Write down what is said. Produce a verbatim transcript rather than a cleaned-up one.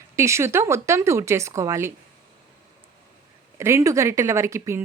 టిష్యూతో మొత్తం తూడ్చేసుకోవాలి. రెండు గరిటెల వరకు పిండి.